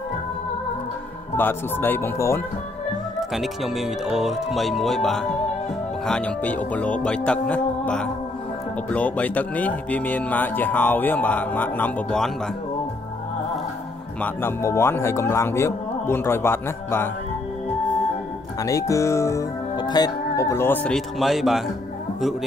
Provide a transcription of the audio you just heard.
បាទសួស្តីបងប្អូនថ្ងៃនេះខ្ញុំមានវីដេអូថ្មីមួយបាទបង្ហាញអំពីអូប៉ូឡូ3ទឹកណាបាទអូប៉ូឡូ3ទឹកនេះវាមានម៉ាកយីហោវាបាទម៉ាក Number 1បាទម៉ាក Number 1ហើយកម្លាំងវា400វ៉ាត់ណាបាទអានេះគឺប្រភេទអូប៉ូឡូស៊េរីថ្មីបាទរូប។